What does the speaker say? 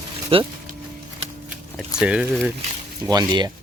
चल गोंदिया.